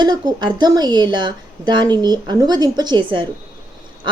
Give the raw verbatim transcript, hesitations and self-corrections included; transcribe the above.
ప్రజలకు అర్థమయ్యేలా దానిని అనువదింపచేశారు.